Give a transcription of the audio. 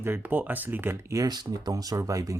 Po as legal heirs nitong surviving.